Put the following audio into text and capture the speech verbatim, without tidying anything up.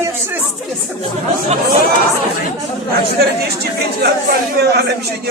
Wszystkie. Ja czterdzieści pięć lat paliłem, ale mi się nie